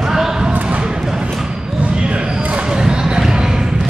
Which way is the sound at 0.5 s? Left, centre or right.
Right.